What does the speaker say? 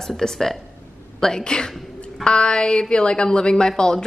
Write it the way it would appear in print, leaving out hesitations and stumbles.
With this fit. Like, I feel like I'm living my fall